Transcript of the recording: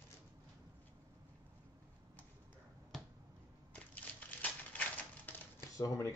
So many